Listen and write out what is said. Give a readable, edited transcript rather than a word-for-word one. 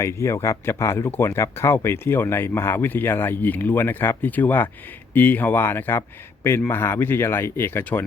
ไปเที่ยวครับจะพาทุกๆคนครับเข้าไปเที่ยวในมหาวิทยาลัยหญิงล้วนนะครับ ที่ชื่อว่าอีฮวานะครับเป็นมหาวิทยาลัยเอกชน